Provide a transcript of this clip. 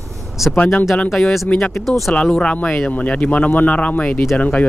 Sepanjang Jalan Kayu Seminyak itu selalu ramai teman ya, di mana-mana ramai di Jalan Kayu.